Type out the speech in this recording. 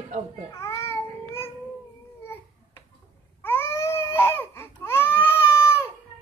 अब तो।